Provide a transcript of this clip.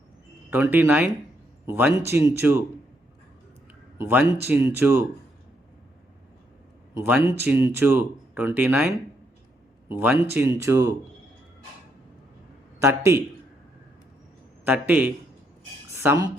29 వంచించు, వంచించు, వంచించు. 29 వంచించు. 30 30.